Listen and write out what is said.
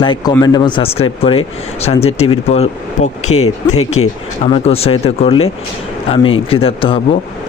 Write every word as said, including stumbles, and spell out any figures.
Like, comment এবং subscribe করে সানজিদ টিভির পক্ষে থেকে আমাকে উৎসাহিত করলে আমি কৃতার্থ হব।